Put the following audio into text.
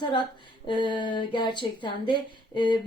Gerçekten de.